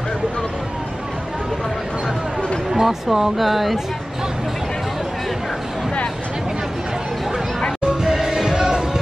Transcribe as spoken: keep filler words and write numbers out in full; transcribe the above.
Moss wall, guys.